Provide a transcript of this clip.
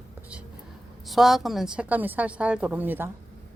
수확하면 색감이 살살 들어옵니다.